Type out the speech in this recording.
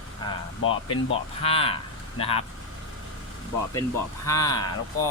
เบาะเป็นเบาะผ้านะครับ เบาะเป็นเบาะผ้าแล้วก็